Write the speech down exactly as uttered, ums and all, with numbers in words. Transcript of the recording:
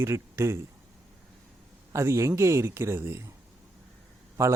இருட்டு. அது எங்கே இருக்கிறது? பல.